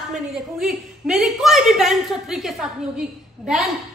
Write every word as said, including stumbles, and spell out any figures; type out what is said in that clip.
में नहीं देखूंगी। मेरी कोई भी बहन छतरी के साथ नहीं होगी। बहन।